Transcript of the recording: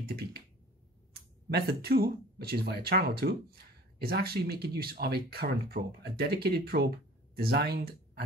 To peak. Method 2, which is via channel 2, is actually making use of a current probe, a dedicated probe designed and